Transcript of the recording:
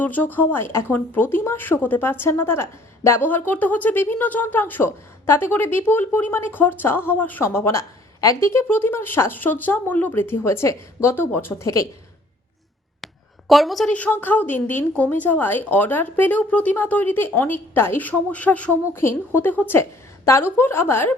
দুর্যোগ হওয়ায় এখন প্রতিমা শুকোতে পারছেন না তারা। ব্যবহার করতে হচ্ছে বিভিন্ন যন্ত্রাংশ, তাতে করে বিপুল পরিমাণে খরচা হওয়ার সম্ভাবনা। একদিকে প্রতিমার সাজসজ্জা মূল্য বৃদ্ধি হয়েছে গত বছর থেকেই, কর্মচারীর সংখ্যাও দিন দিন কমে যাওয়ায় অর্ডার পেলেও প্রতিমা তৈরিতে অনেকটাই সমস্যার সম্মুখীন হতে হচ্ছে। তার উপর আবার।